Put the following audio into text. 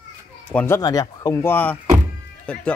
Còn rất là đẹp, không có hiện tượng.